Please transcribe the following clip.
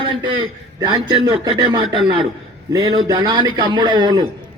అంటే ధ్యాన్చంద్ ఒక్కటే మాట అన్నాడు, నేను ధనానికి అమ్ముడవోను.